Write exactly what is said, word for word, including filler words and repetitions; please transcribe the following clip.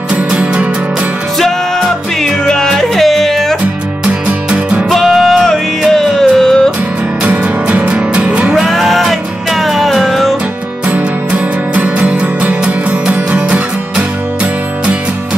So I'll be right here for you right now.